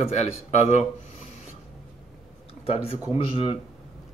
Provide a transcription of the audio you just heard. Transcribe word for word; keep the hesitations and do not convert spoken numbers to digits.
Ganz ehrlich, also da diese komische.